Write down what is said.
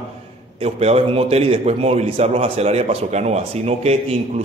hospedados en un hotel y después movilizarlos hacia el área de Paso Canoa, sino que incluso